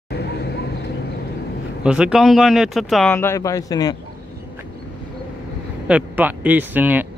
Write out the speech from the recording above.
我是公馆列车长，到110年，110年。